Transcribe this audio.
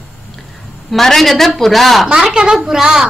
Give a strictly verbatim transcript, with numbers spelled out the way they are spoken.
மரகத புறா. மரகத புறா.